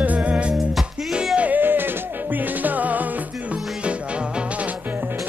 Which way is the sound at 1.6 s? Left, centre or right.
Right.